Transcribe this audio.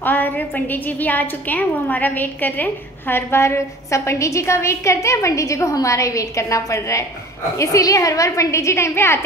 और पंडित जी भी आ चुके हैं, वो हमारा वेट कर रहे हैं। हर बार सब पंडित जी का वेट करते हैं, पंडित जी को हमारा ही वेट करना पड़ रहा है, इसीलिए हर बार पंडित जी टाइम पे आते।